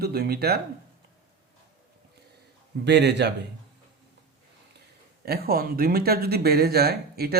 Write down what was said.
2 metre বেড়ে যাবে। এখন 2 মিটার যদি বেড়ে যায়, এটা।